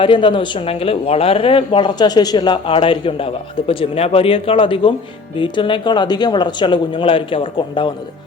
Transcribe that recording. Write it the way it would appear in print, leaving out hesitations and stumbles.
കാര്യം എന്താണെന്ന് വെച്ചിട്ടുണ്ടെങ്കിൽ വളരെ വളർച്ചാശേഷിയുള്ള ആടായിരിക്കും ഉണ്ടാവുക. അതിപ്പോൾ ജമുനാപാരിയേക്കാൾ അധികവും ബീറ്റലിനേക്കാൾ അധികം വളർച്ചയുള്ള കുഞ്ഞുങ്ങളായിരിക്കും അവർക്ക് ഉണ്ടാവുന്നത്.